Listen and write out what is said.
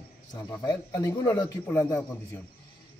San Rafael, a ninguno de los equipos le han dado condición.